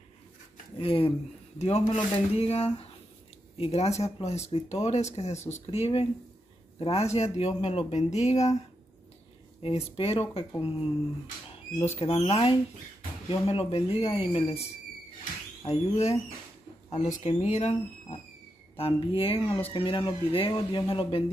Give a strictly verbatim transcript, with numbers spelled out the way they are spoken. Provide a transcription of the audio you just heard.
Eh, Dios me los bendiga y gracias por los suscriptores que se suscriben. Gracias, Dios me los bendiga. Espero que con los que dan like, Dios me los bendiga y me les ayude. A los que miran, también a los que miran los videos, Dios me los bendiga.